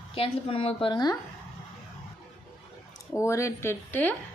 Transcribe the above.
Cancel பண்ணும்போது பாருங்கள், ஒரு எட்டு எட்டு.